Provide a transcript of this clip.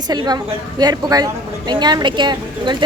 செல்வம் உயர்புகழ் விஞ்ஞானம் படைக்க உங்கள்.